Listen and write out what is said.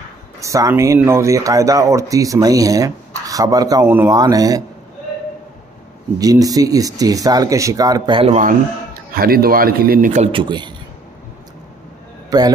सामीन, 9 ज़ीक़ायदा और 30 मई है। ख़बर का उन्वान है, जिनसी इस्तेहसाल के शिकार पहलवान हरिद्वार के लिए निकल चुके हैं।